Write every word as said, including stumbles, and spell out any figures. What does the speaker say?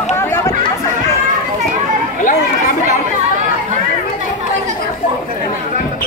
Alam, sabi.